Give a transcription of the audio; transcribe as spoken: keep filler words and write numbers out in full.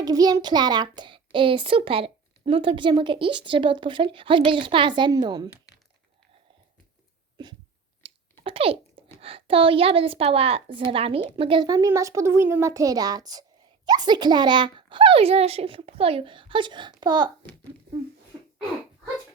Wiem, Klara. Y, super. No to gdzie mogę iść, żeby odpocząć? Chodź, będziesz spała ze mną. Okej. To ja będę spała z wami. Mogę z wami, masz podwójny materac. Jasne, Klara. Chodź do naszego pokoju. Chodź po... Chodź.